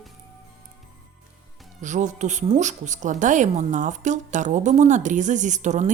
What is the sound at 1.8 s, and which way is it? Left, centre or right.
A woman's voice, right.